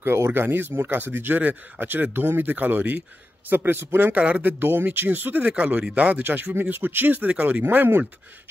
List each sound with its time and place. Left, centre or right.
0.0 s speech: right; by 7.6 s centre
7.6 s speech: right